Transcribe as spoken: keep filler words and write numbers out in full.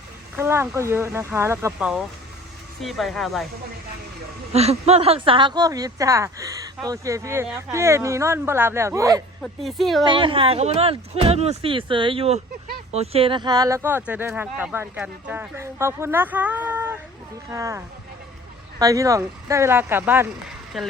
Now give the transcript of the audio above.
ข้างล่างก็เยอะนะคะ แล้วกระเป๋า สี่ใบห้าใบ มารักษาโควิดจ้าโอเคพี่ พี่นี่นอนบ่หลับแล้วพี่ ปตีซี่ ตีหาก็มานอนคุยกับหนูสี่เสยอยู่ โอเคนะคะ แล้วก็จะเดินทางกลับบ้านกันจ้าขอบคุณนะคะ สวัสดีค่ะ ไปพี่น้องได้เวลากลับบ้านกัน